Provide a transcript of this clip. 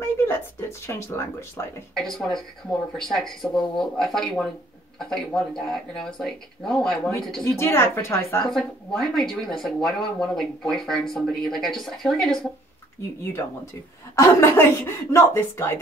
Maybe let's change the language slightly. I just wanted to come over for sex. He said, well, I thought you wanted that. And I was like, no, I wanted to just You did advertise that. I was like, why am I doing this? Like, why do I want to like boyfriend somebody? Like, I feel like I just... You don't want to. Like, not this guy.